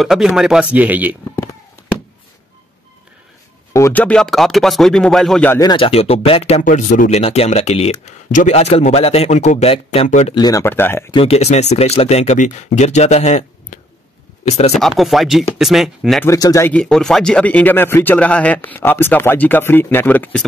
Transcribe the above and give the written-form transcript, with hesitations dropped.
और अभी हमारे पास ये है ये। और जब भी आपके पास कोई भी मोबाइल हो या लेना चाहते हो तो बैक टेम्पर्ड जरूर लेना कैमरा के लिए। जो भी आजकल मोबाइल आते हैं उनको बैक टेम्पर्ड लेना पड़ता है क्योंकि इसमें स्क्रैच लगते हैं, कभी गिर जाता है। इस तरह से आपको 5G इसमें नेटवर्क चल जाएगी और 5G अभी इंडिया में फ्री चल रहा है, आप इसका 5G का फ्री नेटवर्क।